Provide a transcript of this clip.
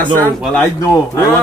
No, well, I know. I want